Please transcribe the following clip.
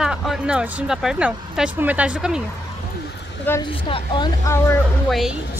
Não, a gente não tá perto não. Tá tipo metade do caminho. Agora a gente tá on our way.